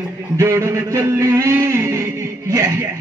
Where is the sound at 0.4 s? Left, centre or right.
Right.